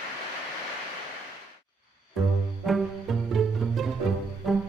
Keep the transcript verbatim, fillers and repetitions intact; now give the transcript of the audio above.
(no speech)